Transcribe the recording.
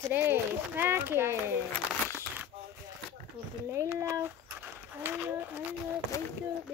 Today's package.